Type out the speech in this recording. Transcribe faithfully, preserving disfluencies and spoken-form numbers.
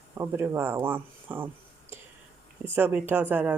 Obrywała. O. I sobie to zaraz.